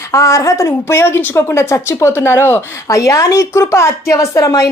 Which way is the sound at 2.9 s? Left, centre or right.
Left.